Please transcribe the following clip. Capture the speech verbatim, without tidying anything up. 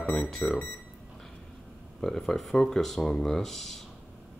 Happening to. But if I focus on this,